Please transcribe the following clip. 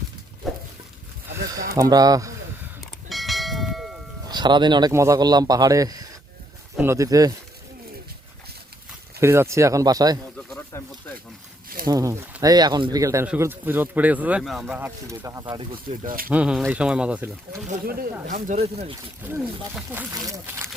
আমরা সারাদিন অনেক মজা করলাম পাহাড়ে, নদীতে। ফিরে যাচ্ছি এখন বাসায়। হুম হুম এই এখন বিকেল টাইম, শুকুর রোদ পড়ে গেছে। আমরা হাঁটছি, যেটা হাঁটাহাঁটি করছি এটা। হুম হুম এই সময় মজা ছিল। ঘাম ঝরেছে না?